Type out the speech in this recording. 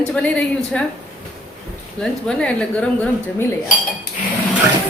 Lunch બની રહ્યું છે. લંચ બને એટલે ગરમ ગરમ જમી લઈએ આપણે.